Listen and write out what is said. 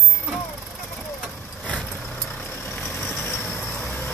(no speech)